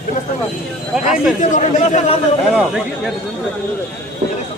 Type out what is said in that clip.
নিচে ধরেন, নিচে ধরেন।